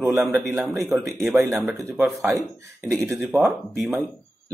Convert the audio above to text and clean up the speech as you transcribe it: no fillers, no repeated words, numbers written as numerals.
Rho lambda d lambda equal to A by lambda to the power 5 into e to the power b by.